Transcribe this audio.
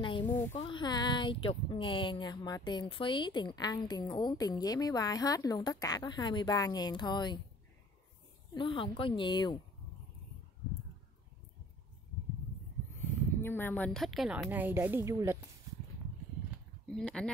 Này mua có 20.000 à, mà tiền phí, tiền ăn, tiền uống, tiền vé máy bay hết luôn, tất cả có 23.000 thôi. Nó không có nhiều. Nhưng mà mình thích cái loại này để đi du lịch. Ảnh.